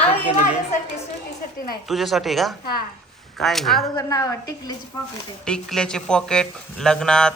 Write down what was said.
माझ्यासाठी, स्वीटीसाठी नाही. तुझ्यासाठी का? हा. काय हे? अगोदर नाव टिकलीची पॉकेट आहे. टिकल्याचे पॉकेट लग्नात.